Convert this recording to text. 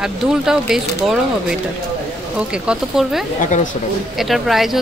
আর দুলটাও বেশ বড় হবে এটার। ওকে, কত পড়বে? 1100 টাকা। এটার প্রাইস।